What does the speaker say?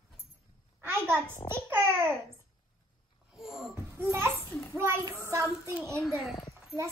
I got stickers. Let's write something in there.